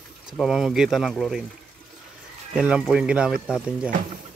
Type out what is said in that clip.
Sa pamamagitan ng chlorine. Yan lang po yung ginamit natin dyan.